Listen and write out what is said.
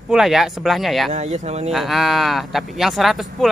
Pula ya sebelahnya ya. Ya, iya sama nih. Tapi yang 100 pula.